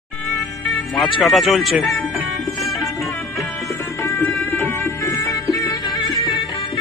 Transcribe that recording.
মাছ কাটা চলছে।